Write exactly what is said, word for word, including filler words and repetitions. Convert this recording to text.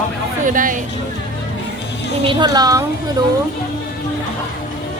ซื้อได้ นี่มีทดลองคือดู